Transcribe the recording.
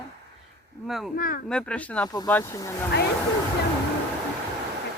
Ми прийшли на побачення на море.